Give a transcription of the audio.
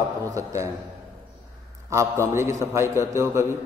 हो सकता है। आप कमरे की सफाई करते हो कभी?